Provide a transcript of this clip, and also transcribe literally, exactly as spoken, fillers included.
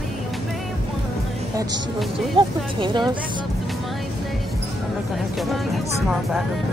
Vegetables. Do we have potatoes? And we're gonna get a small bag of